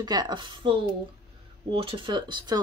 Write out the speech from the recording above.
Get a full water filter.